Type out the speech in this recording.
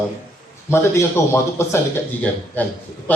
Masa tinggalkan rumah tu pesan dekat jiran kan.